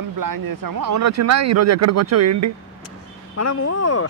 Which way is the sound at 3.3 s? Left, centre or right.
Left.